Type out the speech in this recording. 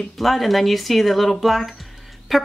Blood, and then you see the little black.